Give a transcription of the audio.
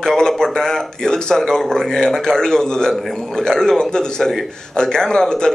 கவலைப்பட்டேன். எதுக்கு சார் கவலைப்படுறீங்க? எனக்கு அழுக வந்தது. உங்களுக்கு அழுக வந்தது சரி, அது கேமராவில்.